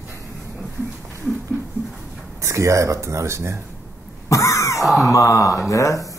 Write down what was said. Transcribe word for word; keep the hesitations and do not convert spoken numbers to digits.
付き合えばってなるしね。まあね。